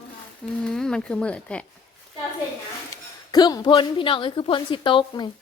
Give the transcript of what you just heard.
มันคือมืดแท้ เจ้าเสียหยัง คึมพ้นพี่น้องเอ้ยคือพ้นสิตกนี่